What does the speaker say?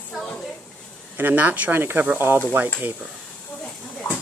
And I'm not trying to cover all the white paper.